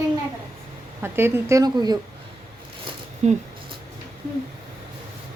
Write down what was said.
नाही करायचं. हा, ते ते नको घेऊ. हम्म.